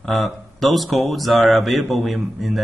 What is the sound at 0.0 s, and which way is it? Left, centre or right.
Speech, centre.